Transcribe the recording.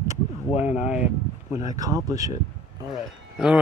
when I accomplish it. All right.